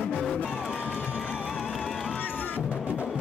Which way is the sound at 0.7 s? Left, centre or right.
Left.